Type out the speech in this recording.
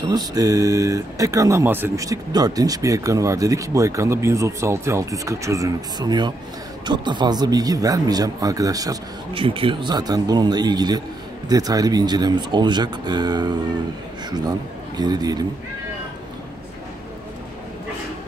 Ekrandan bahsetmiştik. 4 inç bir ekranı var dedik. Bu ekranda 1136'ya 640 çözünürlük sunuyor. Çok da fazla bilgi vermeyeceğim arkadaşlar. Çünkü zaten bununla ilgili detaylı bir incelememiz olacak. Şuradan geri diyelim.